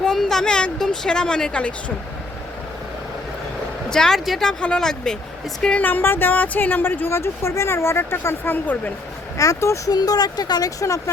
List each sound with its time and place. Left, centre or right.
0.0 s speech: centre
3.8 s speech: centre
5.8 s speech: left
9.4 s speech: left
9.9 s speech: left
10.8 s speech: left